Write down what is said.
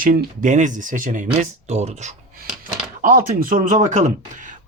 Denizli seçeneğimiz doğrudur. Altıncı sorumuza bakalım.